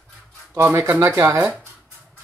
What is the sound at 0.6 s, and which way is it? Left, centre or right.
Speech, right.